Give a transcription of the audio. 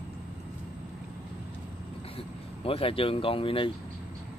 Mới khai trương con mini.